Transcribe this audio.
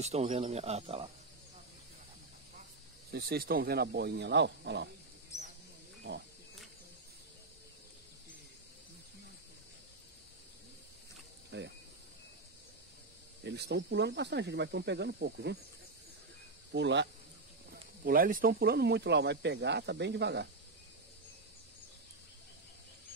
Estão vendo a minha... Ah, tá lá. Não sei se vocês estão vendo a boinha lá, ó. Olha lá. Ó. É. Eles estão pulando bastante, mas estão pegando pouco, viu? Pular eles estão pulando muito lá, mas pegar tá bem devagar.